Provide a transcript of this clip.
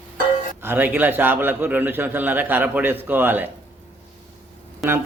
అర కిలో చేపలకు 2 చెంచాలన్నర కారపొడి వేసుకోవాలి.